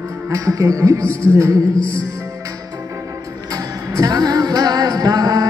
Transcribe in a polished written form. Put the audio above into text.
I could get used to this. Time flies by.